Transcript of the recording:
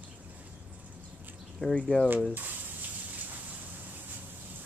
There he goes.